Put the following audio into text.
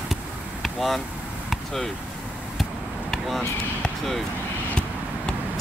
1, 2. 1, 2.